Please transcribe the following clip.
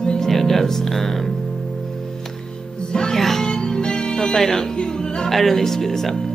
See how it goes. Yeah. Hopefully I don't utterly screw this up.